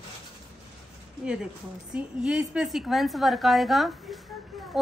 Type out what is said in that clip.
ये देखो, ये इस पे सीक्वेंस वर्क आएगा।